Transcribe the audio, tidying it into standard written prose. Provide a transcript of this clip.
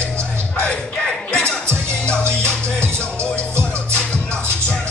Hey, bitch, I'm taking all of your panties, don't worry, fuck, don't take them now. She tryna.